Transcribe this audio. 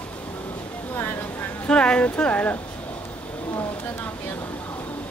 出来了吗？出来了，出来了。哦，在那边了。